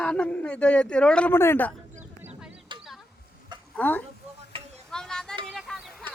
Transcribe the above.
అన్నం రోడ్ల పంట.